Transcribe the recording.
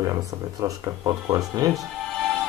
Spróbujemy sobie troszkę podgłośnić.